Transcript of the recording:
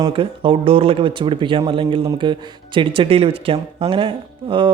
നമുക്ക് ഔട്ട്ഡോറിലൊക്കെ വെച്ച് പിടിപ്പിക്കാം, അല്ലെങ്കിൽ നമുക്ക് ചെടിച്ചട്ടിയിൽ വെക്കാം. അങ്ങനെ.